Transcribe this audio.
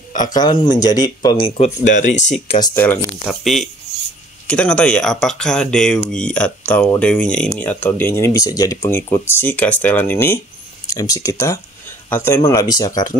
Akan menjadi pengikut dari si Castellan ini. Tapi kita nggak tahu ya apakah Dewi atau Dewinya ini atau dianya ini bisa jadi pengikut si Castellan ini, MC kita, atau emang nggak bisa.